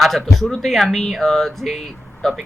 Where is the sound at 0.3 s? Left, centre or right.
Centre.